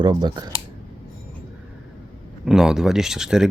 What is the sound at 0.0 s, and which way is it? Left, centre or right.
Speech, centre.